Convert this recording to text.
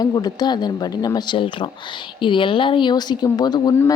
கொடுத்து அதன்படி நம்ம செல்கிறோம். இது எல்லாரும் யோசிக்கும் போது உண்மை.